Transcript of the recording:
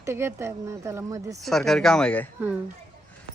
ते घेता येत नाही त्याला मध्ये. सरकारी काम आहे काय? हं.